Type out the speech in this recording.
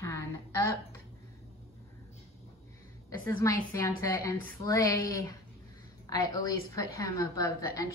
And up. This is my Santa and sleigh. I always put him above the